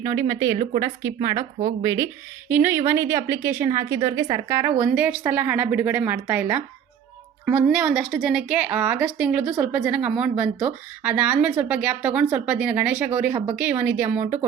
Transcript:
ನೋಡಿ ಮತ್ತು ಎಲ್ಲೂ ಕೂಡ ಸ್ಕಿಪ್ ಮಾಡೋಕ್ಕೆ ಹೋಗಬೇಡಿ. ಇನ್ನು ಯುವನಿಧಿ ಅಪ್ಲಿಕೇಶನ್ ಹಾಕಿದವ್ರಿಗೆ ಸರ್ಕಾರ ಒಂದೇ ಸಲ ಹಣ ಬಿಡುಗಡೆ ಮಾಡ್ತಾ ಇಲ್ಲ. ಮೊನ್ನೆ ಒಂದಷ್ಟು ಜನಕ್ಕೆ ಆಗಸ್ಟ್ ತಿಂಗಳದ್ದು ಸ್ವಲ್ಪ ಜನಕ್ಕೆ ಅಮೌಂಟ್ ಬಂತು. ಅದಾದಮೇಲೆ ಸ್ವಲ್ಪ ಗ್ಯಾಪ್ ತೊಗೊಂಡು ಸ್ವಲ್ಪ ದಿನ ಗಣೇಶ ಗೌರಿ ಹಬ್ಬಕ್ಕೆ ಯುವನಿಧಿ ಅಮೌಂಟು.